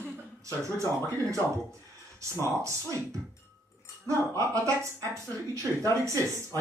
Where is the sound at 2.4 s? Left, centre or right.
Right.